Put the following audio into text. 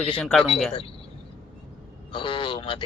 काढून घ्या. हो, मग.